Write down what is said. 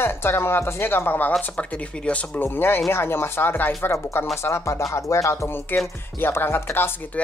Cara mengatasinya gampang banget seperti di video sebelumnya. Ini hanya masalah driver, bukan masalah pada hardware atau mungkin ya perangkat keras gitu ya.